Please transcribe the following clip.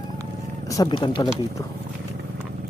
Sabitan pala dito.